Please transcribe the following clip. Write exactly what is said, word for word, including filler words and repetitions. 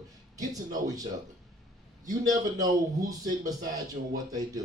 Get to know each other. You never know who's sitting beside you and what they do.